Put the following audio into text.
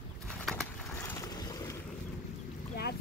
Yeah,